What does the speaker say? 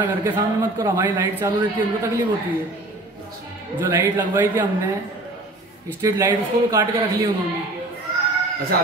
घर के सामने मत करो, हमारी लाइट चालू रहती है, उनको तकलीफ होती है। जो लाइट लगवाई थी हमने स्ट्रीट लाइट, उसको भी काट के रख ली उन्होंने। अच्छा।